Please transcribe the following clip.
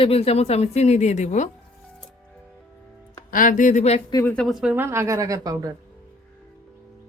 Table চামচ আমি চিনি দিয়ে দিব। আর দিয়ে দিব 1 টেবিল চামচ পরিমাণ agar agar powder.